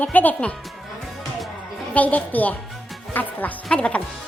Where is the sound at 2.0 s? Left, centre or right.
Left.